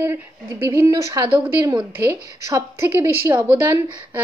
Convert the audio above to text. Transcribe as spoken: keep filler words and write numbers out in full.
বিভিন্ন সাধকদের মধ্যে সবথেকে বেশি অবদান।